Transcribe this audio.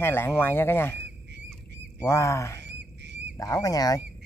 Hai lạng ngoài nha cả nhà. Wow, đảo cả nhà ơi.